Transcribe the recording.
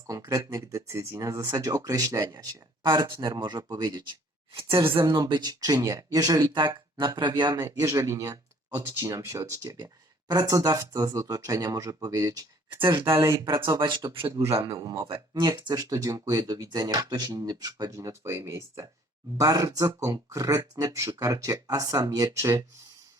Konkretnych decyzji, na zasadzie określenia się. Partner może powiedzieć: chcesz ze mną być czy nie? Jeżeli tak, naprawiamy, jeżeli nie, odcinam się od ciebie. Pracodawca z otoczenia może powiedzieć: chcesz dalej pracować, to przedłużamy umowę. Nie chcesz, to dziękuję, do widzenia, ktoś inny przychodzi na twoje miejsce. Bardzo konkretne przy karcie asa mieczy.